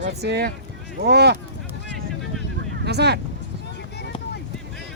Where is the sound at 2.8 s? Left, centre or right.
Right.